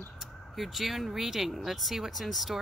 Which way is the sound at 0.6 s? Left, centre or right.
Centre.